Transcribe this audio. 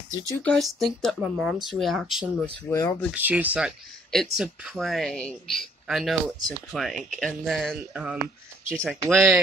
Did you guys think that my mom's reaction was real? Because she was like, it's a prank. I know it's a prank. And then, she's like, wait.